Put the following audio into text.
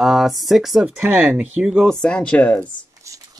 6 of 10, Hugo Sanchez.